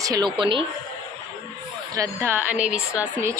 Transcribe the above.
છે લોકોની શ્રદ્ધા અને વિશ્વાસની.